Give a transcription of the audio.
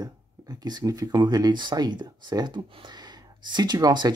Aqui significa meu relé de saída, certo? Se tiver uma seta